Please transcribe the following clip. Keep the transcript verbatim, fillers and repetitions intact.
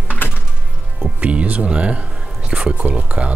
O piso, né, que foi colocado.